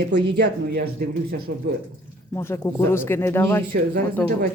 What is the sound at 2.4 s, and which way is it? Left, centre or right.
Speech, centre.